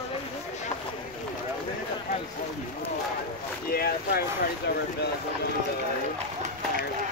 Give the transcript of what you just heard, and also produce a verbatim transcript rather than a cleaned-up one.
Yeah, the private party's over at Village. We're going to.